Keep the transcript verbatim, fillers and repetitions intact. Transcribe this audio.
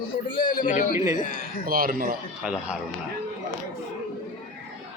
మీరు చెప్పింది? పదహారున్నర. పదహారున్నర.